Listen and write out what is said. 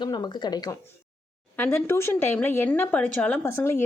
நமக்கு கிடைக்கும். And then tuition டைமில் என்ன படித்தாலும் பசங்களை.